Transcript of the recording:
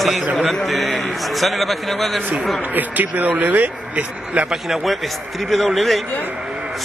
Sí, durante sale la página web del Sí, es www, la página web es www.